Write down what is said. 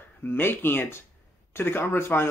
Making it to the conference finals.